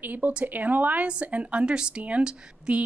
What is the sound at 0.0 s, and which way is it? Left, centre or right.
A woman's voice, right.